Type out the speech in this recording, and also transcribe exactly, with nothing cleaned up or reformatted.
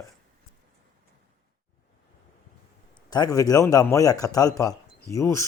Tak wygląda moja katalpa już.